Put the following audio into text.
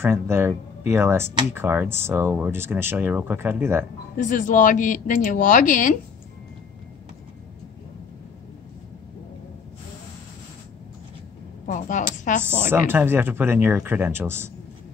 Print their BLS eCards, so we're just going to show you real quick how to do that. This is log in, then you log in. Well, that was fast login. Sometimes you have to put in your credentials.